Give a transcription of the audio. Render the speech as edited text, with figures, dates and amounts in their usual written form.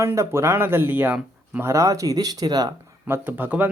ಪುರಾಣದಲ್ಲಿಯ ಮಹಾರಾಜ ಯುಧಿಷ್ಠಿರ ಮತ್ತು ಭಗವಂತ.